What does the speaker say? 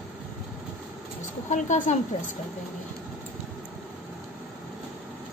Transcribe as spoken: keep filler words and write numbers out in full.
इसको हल्का सा हम प्रेस कर देंगे।